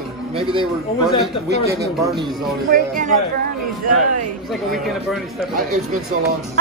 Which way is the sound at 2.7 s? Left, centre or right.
Right.